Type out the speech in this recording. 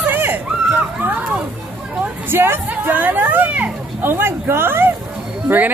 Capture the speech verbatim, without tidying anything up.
It? Jeff Dunham? Oh my God! We're gonna.